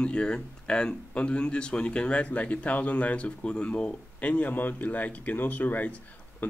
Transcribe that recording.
Here, and underneath this one you can write like 1,000 lines of code or more, any amount you like. You can also write.